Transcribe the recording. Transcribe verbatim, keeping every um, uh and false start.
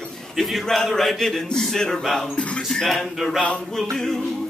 If you'd rather I didn't sit around, stand around will do.